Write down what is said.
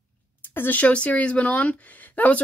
As the show series went on, that was